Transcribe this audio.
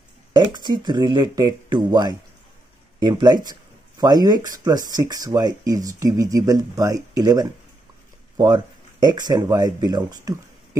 X is related to y implies 5x plus 6y is divisible by 11 for x and y belongs to.